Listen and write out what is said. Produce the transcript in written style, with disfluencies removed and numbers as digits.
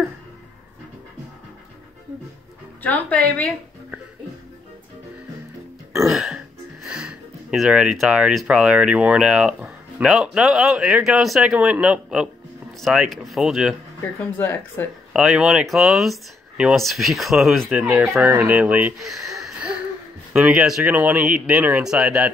Jump, baby. He's already tired. He's probably already worn out. Nope, no, oh, here comes second wind. Nope, oh, psych, fooled you. Here comes the exit. Oh, you want it closed? He wants to be closed in there permanently. Let me guess, you're going to want to eat dinner inside that